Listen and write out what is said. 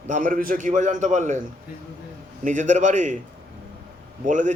ধামের বিষয়ে কীভাবে জানতে পারলেন? নিজেদের বাড়ি বলে।